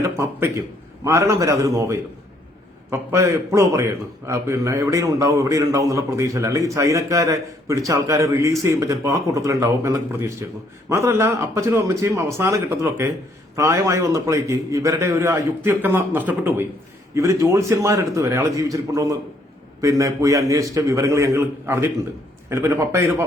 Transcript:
എന്റെ പപ്പയ്ക്കും മരണം വരെ അതൊരു നോവായിരുന്നു. പപ്പ എപ്പോഴും പറയായിരുന്നു, പിന്നെ എവിടെയെങ്കിലും ഉണ്ടാവും, എവിടെയെങ്കിലും ഉണ്ടാവും എന്നുള്ള പ്രതീക്ഷയില്ല. അല്ലെങ്കിൽ ചൈനക്കാരെ പിടിച്ച ആൾക്കാരെ റിലീസ് ചെയ്യുമ്പോൾ ചിലപ്പോൾ ആ കൂട്ടത്തിലുണ്ടാവും എന്നൊക്കെ പ്രതീക്ഷിച്ചിരുന്നു. മാത്രമല്ല, അപ്പച്ചനും അമ്മച്ചിയും അവസാന ഘട്ടത്തിലൊക്കെ പ്രായമായി വന്നപ്പോഴേക്ക് ഇവരുടെ ഒരു യുക്തിയൊക്കെ നഷ്ടപ്പെട്ടു പോയി. ഇവർ ജ്യോത്സ്യന്മാരെടുത്ത് വരെ ആളെ ജീവിച്ചിരിപ്പുണ്ടോ എന്ന് പിന്നെ പോയി അന്വേഷിച്ച വിവരങ്ങൾ ഞങ്ങൾ അറിഞ്ഞിട്ടുണ്ട്. അതിന് പിന്നെ പപ്പ അതിന്